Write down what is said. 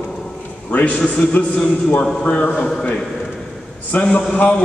Graciously listen to our prayer of faith. Send the power.